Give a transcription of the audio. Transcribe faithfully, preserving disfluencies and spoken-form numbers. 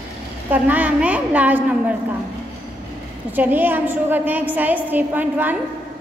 करना है हमें लार्ज नंबर का। तो चलिए हम शुरू करते हैं exercise three point one.